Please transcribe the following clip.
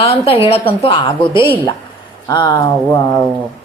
ಅಂತ ಹೇಳಕ್ಕಂತೂ ಆಗೋದೇ ಇಲ್ಲ.